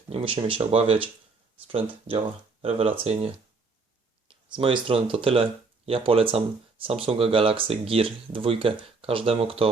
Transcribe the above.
Nie musimy się obawiać. Sprzęt działa rewelacyjnie. Z mojej strony to tyle. Ja polecam Samsunga Galaxy Gear 2 każdemu, kto